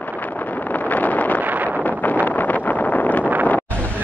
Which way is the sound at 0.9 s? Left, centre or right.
Left.